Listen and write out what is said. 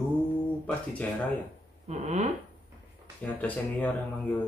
Pas di Jaya Raya. Ya ada senior yang manggil.